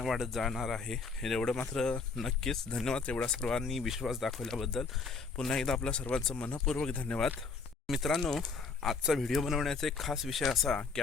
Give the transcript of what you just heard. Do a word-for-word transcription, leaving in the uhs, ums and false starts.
वाढत जाणार आहे, हे एवढं मात्र नक्कीच. धन्यवाद एवढा सर्वांनी विश्वास दाखवल्याबद्दल. पुन्हा एकदा आपल्या सर्वांचं मनपूर्वक धन्यवाद. मित्रांनो, आजचा व्हिडिओ बनवण्याचा एक खास विषय असा की.